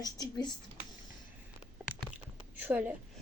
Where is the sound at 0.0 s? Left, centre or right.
Centre.